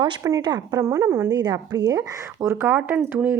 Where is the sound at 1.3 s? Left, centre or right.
Right.